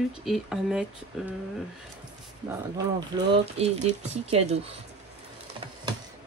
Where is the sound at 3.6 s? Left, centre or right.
Right.